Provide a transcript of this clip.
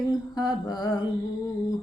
Habang.